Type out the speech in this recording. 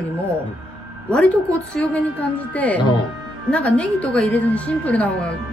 りも割とこう強めに感じて、なんかネギとか入れずにシンプルな方が。